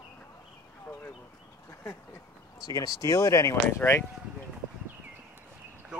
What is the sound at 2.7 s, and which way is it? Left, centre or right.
Speech, left.